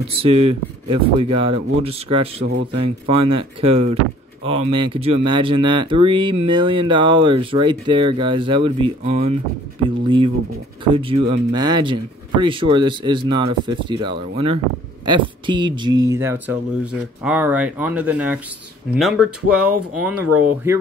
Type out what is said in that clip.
Let's see if we got it. We'll just scratch the whole thing. Find that code. Oh man, could you imagine that? $3 million right there, guys. That would be unbelievable. Could you imagine? Pretty sure this is not a $50 winner. FTG, that's a loser. All right, on to the next. Number 12 on the roll. Here